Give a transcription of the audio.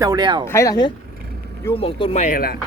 จ้าแล้ว ใครล่ะเฮ้ย อยู่หม่องต้นไม้หั่นล่ะ